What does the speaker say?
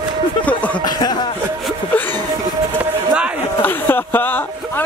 Nej!